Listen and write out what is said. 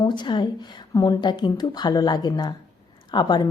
পৌঁছায়, মনটা কিন্তু ভালো লাগে না। আবার।